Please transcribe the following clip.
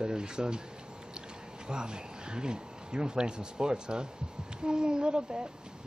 Better in the sun. Wow, man, you've been playing some sports, huh? A little bit.